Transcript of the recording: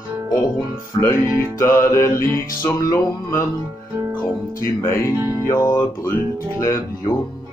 Och hon flöjtade liksom lommen. Kom till mig, jag är brudklädd jom.